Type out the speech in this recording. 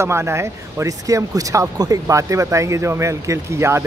ज़माना है और इसके हम कुछ आपको एक बातें बताएंगे जो हमें हल्की हल्की याद।